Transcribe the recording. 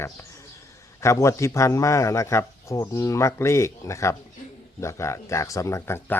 ครับงวดที่ผ่านมานะครับ คนมักเลขนะครับ แล้วก็จากสำนักต่าง